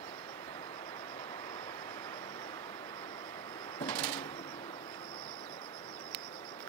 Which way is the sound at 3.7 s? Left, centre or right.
Centre.